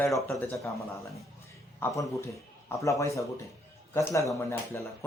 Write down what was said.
Doctor त्याच्या कामाला आला नाही. आपण कुठे? आपला पैसा कुठे? कसला घमंड आहे आपल्याला?